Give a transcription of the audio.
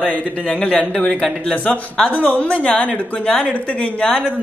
എഴുതിയിട്ട് ഞങ്ങൾ രണ്ടുപേരും കണ്ടിട്ടില്ല. സോ അതൊന്നും ഞാൻ എടുക്കും. ഞാൻ എടുത്തു കഴിഞ്ഞ് ഞാനത്.